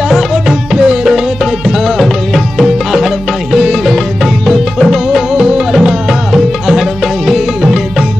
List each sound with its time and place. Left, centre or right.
0.1 s music: centre